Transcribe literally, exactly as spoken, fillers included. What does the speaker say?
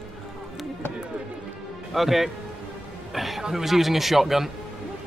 Okay. Who was using a shotgun?